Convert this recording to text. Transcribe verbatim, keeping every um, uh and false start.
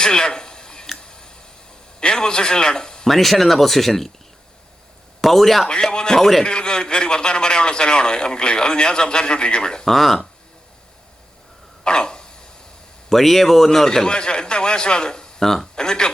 പൊസിഷനിലാണ്? ഏത് പൊസിഷനിലാണ്? മനുഷ്യൻ എന്ന പൊസിഷനിൽ, പൗര വഴിയെ പോകുന്ന പൗരൻ. വീടുകൾക്ക് കയറി വർത്താനം പറയാനുള്ള സ്ഥലമാണോ എൻക്ലേവ്? അത് ഞാൻ സംസാരിച്ചുകൊണ്ടിരിക്കുമ്പോഴേ ആ ആണോ? വഴിയെ പോകുന്നവർക്കല്ല. അവകാശം, എന്താ അവകാശം അത്? ആ. എന്നിട്ട്.